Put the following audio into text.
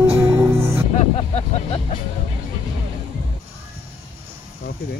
Okay.